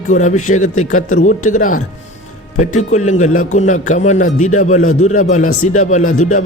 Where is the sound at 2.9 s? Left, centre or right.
Left.